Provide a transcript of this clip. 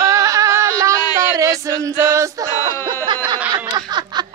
लाम्बारे सुन जस्तो।